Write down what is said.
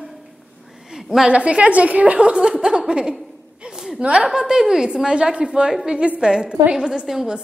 Mas já fica a dica aí pra você também. Não era pra ter ido isso, mas já que foi, fique esperto. Espero que vocês tenham gostado.